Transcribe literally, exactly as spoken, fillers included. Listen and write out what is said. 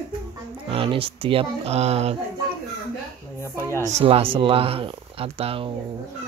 Nah, ini setiap uh, sela-sela atau.